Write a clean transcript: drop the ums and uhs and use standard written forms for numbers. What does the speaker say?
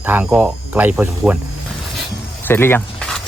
ทางก็ไกลพอสมควร เสร็จหรือยัง?